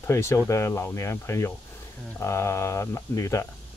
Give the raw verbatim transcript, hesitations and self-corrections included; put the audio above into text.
退休的老年朋友，啊，女的。